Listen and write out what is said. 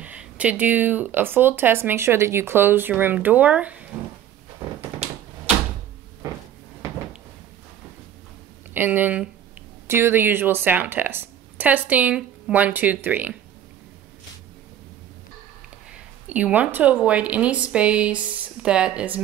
To do a full test, make sure that you close your room door. And then do the usual sound test. Testing 1, 2, 3. You want to avoid any space that is